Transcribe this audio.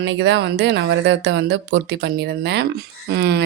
அன்றைக்கி தான் வந்து நான் விரதத்தை வந்து பூர்த்தி பண்ணியிருந்தேன்.